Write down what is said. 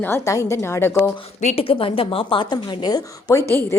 நாள் தான் இந்த நாடகம். வீட்டுக்கு வந்தம்மா பார்த்தம்மான்னு போயிட்டே இரு.